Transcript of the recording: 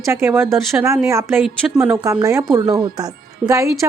केवळ दर्शनाने आपल्या इच्छित मनोकामना या पूर्ण होतात. गायीच्या.